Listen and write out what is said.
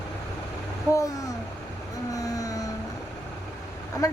Home. আমার।